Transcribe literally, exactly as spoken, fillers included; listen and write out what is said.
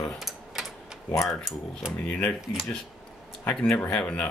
uh, wire tools. I mean, you know, you just, I can never have enough.